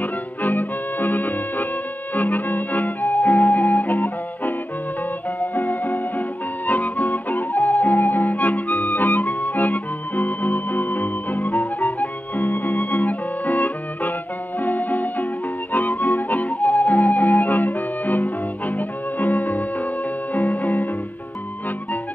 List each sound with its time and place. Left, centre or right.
0.0 s music: left